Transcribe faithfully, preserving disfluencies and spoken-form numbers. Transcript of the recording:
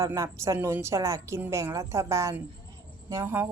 นับสนุนสลากกินแบ่งรัฐบาล แนวเฮา